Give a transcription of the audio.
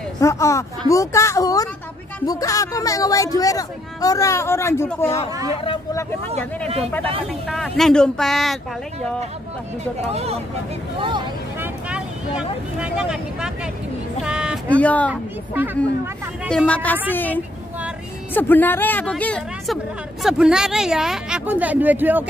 Heeh, buka Hun. Buka aku mek ngewehi dhuwit ora njupuk. Duit 20 ki mang jane ning dompet apa ning tas? Neng dompet. Paling yo pas duduk 20. Itu lain kali yang kiranya nggak dipakai dipisah. Iya. Terima kasih. Sebenarnya aku ki sebenarnya ya aku ndak duwe duit.